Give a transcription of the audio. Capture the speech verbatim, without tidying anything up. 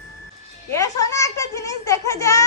এসো না, একটা জিনিস দেখে যা।